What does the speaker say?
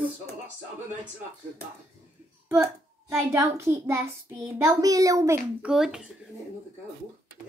But they don't keep their speed. They'll be a little bit good.